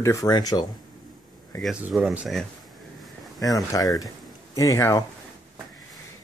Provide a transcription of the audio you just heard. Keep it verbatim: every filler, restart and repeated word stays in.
Differential, I guess is what I'm saying. Man, I'm tired. Anyhow.